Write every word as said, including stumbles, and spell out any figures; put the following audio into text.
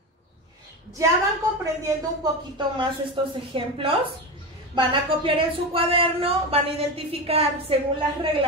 ¿Ya van comprendiendo un poquito más estos ejemplos? Van a copiar en su cuaderno, van a identificar según las reglas.